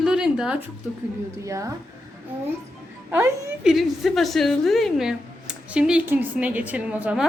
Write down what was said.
Lorin daha çok dökülüyordu ya. Evet. Ay, birincisi başarılı değil mi? Şimdi ikincisine geçelim o zaman.